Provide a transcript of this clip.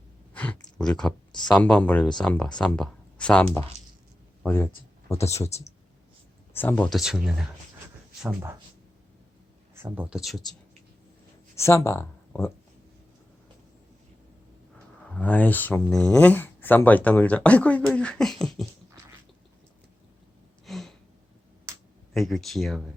우리 갑 삼바 한번 해줘. 삼바, 삼바, 삼바. 어디 갔지? 어디다 치웠지? 삼바 어디다 치웠냐 내가. 삼바, 삼바 어디다 치웠지? 삼바. 어. 아이씨, 없네. 삼바 이따 놀자. 아이고, 아이고, 아이고. 아이고, 귀여워.